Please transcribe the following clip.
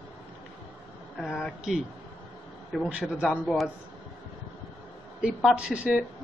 কি এবং সেটা জানবো আজ। এই পাঠ শেষে।